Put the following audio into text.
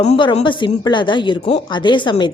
ரொம்ப ரொம்ப சிம்பிளாக தான் இருக்கும். அதே சமயத்தில்.